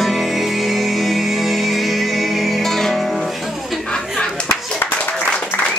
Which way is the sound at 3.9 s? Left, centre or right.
Centre.